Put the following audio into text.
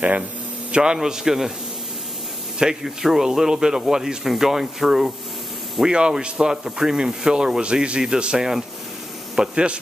And John was going to take you through a little bit of what he's been going through. We always thought the premium filler was easy to sand, but this